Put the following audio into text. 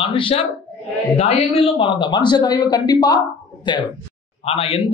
மனுஷர் தயவிலும் வளர்ந்த மனுஷ தயவு கண்டிப்பா தேவை. ஆனா எந்த